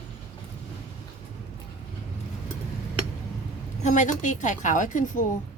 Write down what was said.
ทำไมต้องตีไข่ขาวให้ขึ้นฟู?